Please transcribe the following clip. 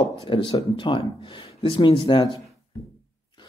At a certain time. This means that